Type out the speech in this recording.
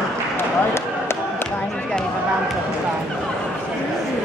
Fijn, kijk, we gaan het.